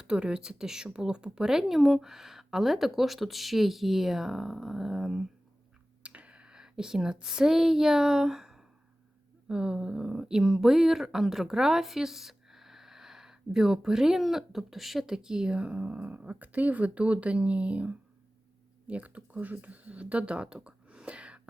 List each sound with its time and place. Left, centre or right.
0.0 s speech: centre
6.0 s speech: right
20.7 s whispering: centre